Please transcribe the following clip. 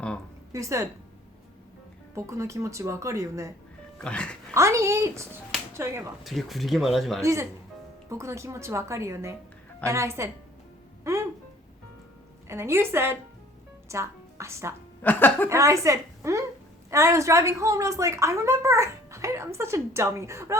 You said, 僕の気持ちわかるよね。 아니, 조용히 해봐. 되게 구리게 말하지 말고. You said, 僕の気持ちわかるよね。 And I said, うん。And then you said, じゃあ明日。And I said, うん。And I was driving home and I was like, I remember, I'm such a dummy. But I